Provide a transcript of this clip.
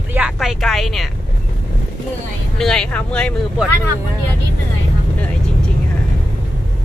ระยะไกลๆเนี่ย เหนื่อย เหนื่อยค่ะ เมื่อยมือปวด ถ้า มือ ทำคนเดียวนี่เหนื่อยค่ะ เหนื่อยจริง ๆ ค่ะ